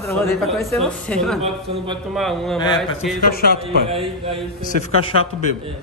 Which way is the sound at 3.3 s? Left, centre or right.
Left.